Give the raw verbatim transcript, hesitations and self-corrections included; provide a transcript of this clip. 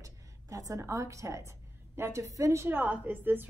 That's an octet. Now to finish it off is this.